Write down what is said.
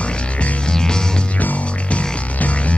(no speech)